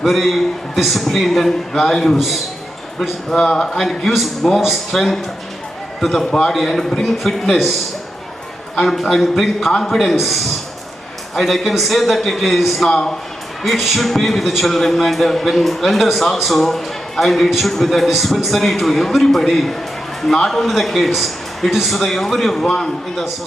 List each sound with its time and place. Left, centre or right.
0.0 s a man's voice: centre
2.1 s a man's voice: centre
3.2 s a man's voice: centre
4.0 s a man's voice: centre
6.5 s a man's voice: centre
8.8 s a man's voice: centre
12.9 s speech: centre
13.6 s a man's voice: centre
22.6 s a man's voice: centre